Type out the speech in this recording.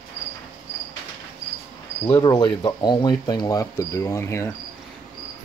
Literally the only thing left to do on here.